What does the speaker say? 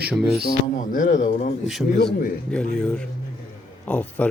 Kuşumuz, Ama nerede ulan ismi yok mu? Geliyor. Aferin.